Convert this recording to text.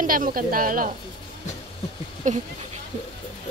Nda mus kawm ntawv los?